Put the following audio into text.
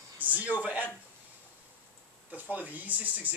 Z over N. That's probably the easiest example.